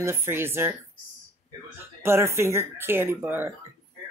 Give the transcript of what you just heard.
In the freezer. Butterfinger candy bar.